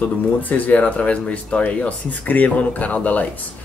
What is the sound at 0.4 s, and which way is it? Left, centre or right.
Speech, left.